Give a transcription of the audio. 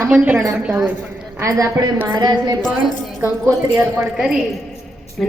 આમંત્રણ આપતા હોય. આજ આપણે મહારાજને પણ કંકોત્રી અર્પણ કરી.